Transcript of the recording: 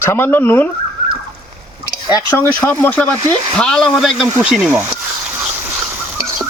সামান্য নুন। একসঙ্গে সব মশলাপাতি ভালোভাবে একদম কষিয়ে নিব।